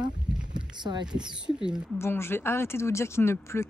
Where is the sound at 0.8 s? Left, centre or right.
Centre.